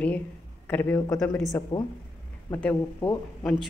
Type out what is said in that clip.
ಕರಿಬೇವು, ಕೊತ್ತಂಬರಿ ಸೊಪ್ಪು ಮತ್ತು ಉಪ್ಪು ಒಂಚೂರು.